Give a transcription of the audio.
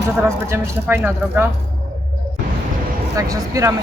To teraz będzie, myślę, fajna droga. Także zbieramy.